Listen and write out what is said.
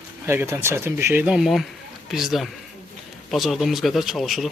Həqiqətən çətin bir şeydir, amma biz də bacardığımız qədər çalışırıq.